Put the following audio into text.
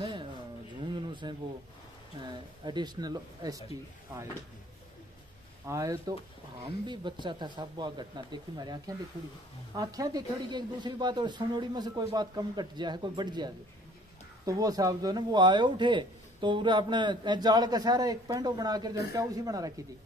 झुंझुनू से वो additional SP आए तो हम भी बच्चा था साहब, वो घटना देखी, हमारी आंखें देखोड़ी, आंखें देखोड़ी की एक दूसरी बात और सुनोड़ी में से कोई बात कम घट जाए, कोई बढ़ जाए। तो वो साहब जो है ना वो आए उठे तो अपने जाल का सारा एक पेंडो बना कर जो प्याऊ सी बना रखी थी।